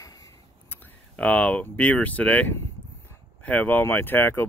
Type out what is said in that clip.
Beavers today. Have all my tackle.